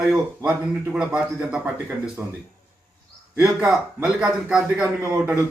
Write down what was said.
వాటినన్నింటి కూడా భారతీయ జనతా పార్టీ ఖండిస్తోంది. ఈ యొక్క మల్లికార్జున ఖర్గే గారిని మేము ఒకటి.